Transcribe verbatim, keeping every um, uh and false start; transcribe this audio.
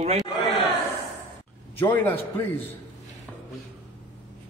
Join us, please.